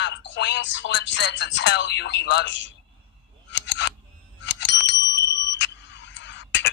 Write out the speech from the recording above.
Queenzflip said to tell you he loves you.